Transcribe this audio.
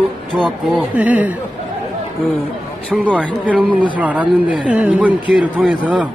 좋았고 그 청도가 형편없는 것으로 알았는데 이번 기회를 통해서.